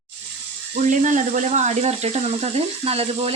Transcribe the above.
ഉള്ളി നല്ലതുപോലെ വാടി വരട്ടിട്ട് നമുക്കത് നല്ലതുപോലെ.